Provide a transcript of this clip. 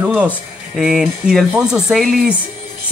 Saludos. Idelfonso Celis.